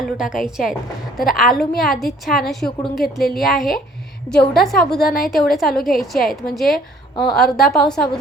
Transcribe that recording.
आलू टाकायचे आहेत. तर आलू मी आधीच छान अशी उकडून घेतलेली आहे. जेवढा साबुदाणा आहे तेवढेच आलू घ्यायचे आहेत, म्हणजे अर्धा पाव साबुदाणा.